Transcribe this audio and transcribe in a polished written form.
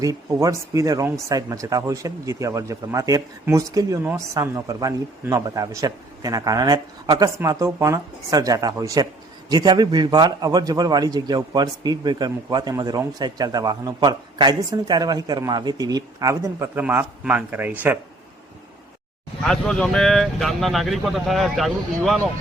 Over speed wrong સાઈડમાં જતા હોય છે, જેથી અવરજવર માટે મુશ્કેલીઓનો સામનો કરવાની નોબત આવે છે. તેના કારણે અકસ્માતો પણ સર્જાતા હોય છે. જેથી આવી ભીડભાડ અવરજવરવાળી જગ્યા ઉપર સ્પીડ બ્રેકર મૂકવા તેમજ રોંગ સાઈડ ચાલતા વાહનો પર કાયદેસરની કાર્યવાહી કરવામાં આવે તેવી આવેદનપત્રમાં માંગ કરાઈ છે. આજરોજ અમે ગામના નાગરિકો તથા જાગૃત યુવાનો.